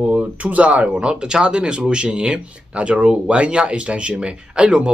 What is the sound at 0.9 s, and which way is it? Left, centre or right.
Speech, right.